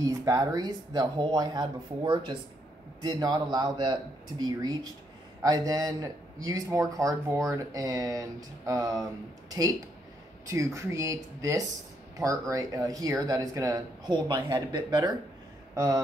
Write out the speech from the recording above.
These batteries, the hole I had before just did not allow that to be reached. I then used more cardboard and tape to create this part right here that is going to hold my head a bit better.